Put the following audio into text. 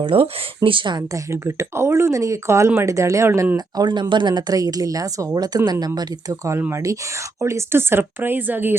ಅವಳು ನಿಶಾ ಅಂತ ಹೇಳಿಬಿಟ್ಟು. ಅವಳು ನನಗೆ ಕಾಲ್ ಮಾಡಿದ್ದಾಳೆ. ಅವಳ ನಂಬರ್ ನನ್ನ ಹತ್ರ ಇರಲಿಲ್ಲ. ಸೊ ಅವಳ ಹತ್ರ ನನ್ನ ನಂಬರ್ ಇತ್ತು. ಕಾಲ್ ಮಾಡಿ ಅವಳು ಎಷ್ಟು ಸರ್ಪ್ರೈಸ್ ಆಗಿ.